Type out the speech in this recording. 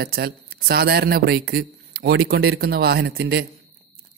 വെച്ചാൽ സാധാരണ ബ്രേക്ക് ഓടിക്കൊണ്ടിരിക്കുന്ന വാഹനത്തിന്റെ.